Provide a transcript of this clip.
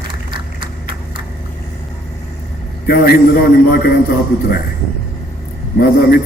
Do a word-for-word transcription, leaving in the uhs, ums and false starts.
त्या हिंदूराव निंबाळकरांचा हा पुत्र आहे. माझा मित्र.